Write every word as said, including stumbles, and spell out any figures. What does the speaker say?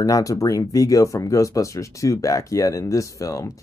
Not to bring Vigo from Ghostbusters two back yet in this film.